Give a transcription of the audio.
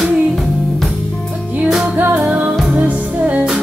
But you gotta understand.